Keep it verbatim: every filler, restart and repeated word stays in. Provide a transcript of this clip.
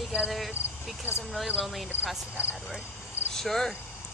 Together because I'm really lonely and depressed without Edward. Sure.